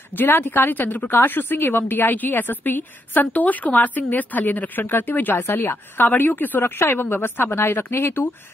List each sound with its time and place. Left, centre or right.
0.2 s a woman's voice: left